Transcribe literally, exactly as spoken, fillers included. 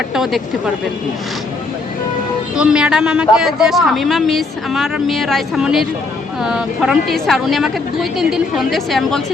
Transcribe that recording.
টাও দেখতে পারবেন। তো ম্যাডাম আমাকে যে শামিমা মিস, আমার মেয়ে রায়সামনির ফর্ম টিচার, উনি আমাকে দুই তিন দিন ফোন দিয়েছে। আমি বলছি।